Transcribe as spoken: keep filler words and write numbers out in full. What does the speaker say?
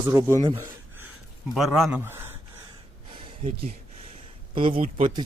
Зробленим бараном, які пливуть по.